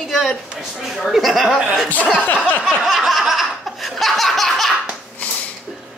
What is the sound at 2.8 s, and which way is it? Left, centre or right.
Laughter, centre.